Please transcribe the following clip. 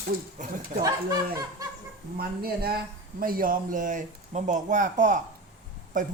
อุ้ยมันเจาะเลย มันเนี่ยนะ ไม่ยอมเลย มันบอกว่าก็ ไป